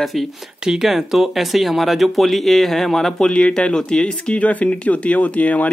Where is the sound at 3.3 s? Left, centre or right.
Left.